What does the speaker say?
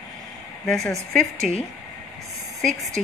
This is 50, 60.